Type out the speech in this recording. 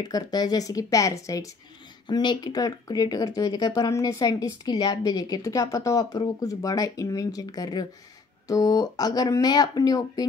करता है, जैसे कि पैरासाइट्स। हमने एक ही टॉयलेट क्रिएट करते हुए देखा है, पर हमने साइंटिस्ट की लैब भी देखी, तो क्या पता वहाँ पर वो कुछ बड़ा इन्वेंशन कर रहे हो। तो अगर मैं अपनी ओपिनियन।